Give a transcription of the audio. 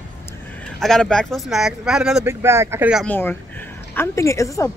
I got a bag full of snacks. If I had another big bag, I could have got more. I'm thinking, is this a